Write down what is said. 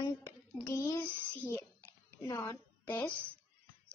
These here, not this.